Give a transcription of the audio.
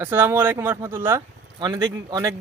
আসসালামু আলাইকুম রহমতুল্লাহ। অনেক অনেক।